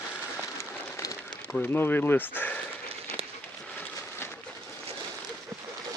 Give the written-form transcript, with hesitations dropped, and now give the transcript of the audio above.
Кленовий лист.